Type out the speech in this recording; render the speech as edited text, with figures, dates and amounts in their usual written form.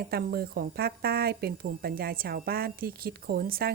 ตำมือของภาคใต้เป็นภูมิปัญญาชาวบ้านที่คิดค้นสร้าง